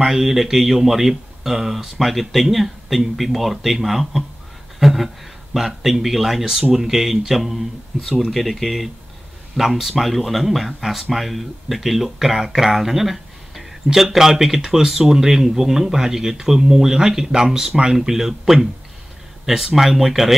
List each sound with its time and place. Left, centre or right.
0.0 s speech: centre